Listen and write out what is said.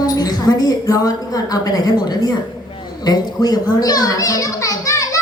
มานี่รอนี่ก่อนเอาไปไหนกันหมดแล้วเนี่ย เดี๋ยวคุยกับเขาแล้วไปหา อยู่นี่แล้วแต่งหน้า